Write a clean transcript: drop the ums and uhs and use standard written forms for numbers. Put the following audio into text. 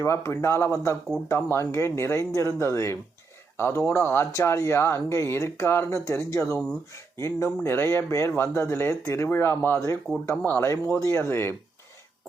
பின்னால வந்த கூட்டம் அங்கே நிறைந்திருந்தது. அதோடு ஆச்சாரியா அங்கே இருக்கார்னு தெரிஞ்சதும் இன்னும் நிறைய பேர் வந்ததிலே திருவிழா மாதிரி கூட்டம் அலைமோதியது.